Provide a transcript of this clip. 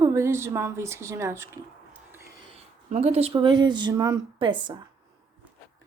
Powiedzieć, że mam wiejskie ziemniaczki. Mogę też powiedzieć, że mam PESA.